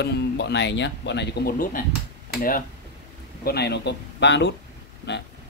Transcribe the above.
Bọn này nhá, bọn này chỉ có một nút này, anh thấy không? Con này nó có 3 nút. Đấy.